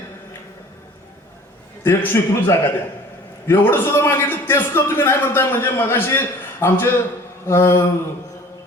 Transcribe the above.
एक स्वीकृत जागा द्या, एवढं सुद्धा मागितलं, ते सुद्धा तुम्ही नाही म्हणताय. म्हणजे मगाशी आमचे